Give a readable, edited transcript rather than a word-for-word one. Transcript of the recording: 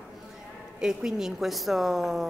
E quindi in questo